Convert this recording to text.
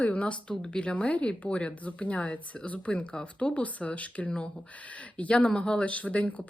І у нас тут біля мерії поряд зупиняється зупинка автобуса шкільного. І я намагалась швиденько.